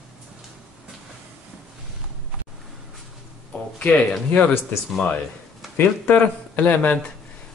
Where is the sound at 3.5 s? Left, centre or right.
Left.